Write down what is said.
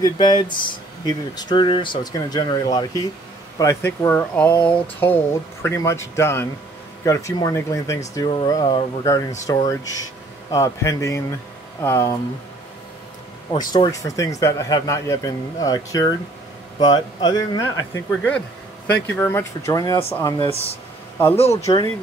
Heated beds, heated extruders, so it's going to generate a lot of heat. But I think we're all told pretty much done. Got a few more niggling things to do regarding storage, pending, or storage for things that have not yet been cured. But other than that, I think we're good. Thank you very much for joining us on this little journey.